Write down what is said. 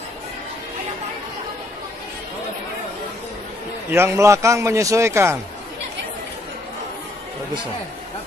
Yang belakang menyesuaikan. Bagus lah.